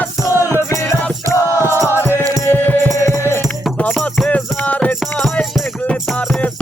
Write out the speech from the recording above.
রাসূল বিরাজ করে রে। বাবা সে যার গায়ে দেখলে তারে।